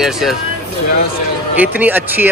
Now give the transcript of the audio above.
इतनी अच्छी है।